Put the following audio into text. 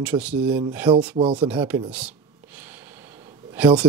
Interested in health, wealth, and happiness. Health.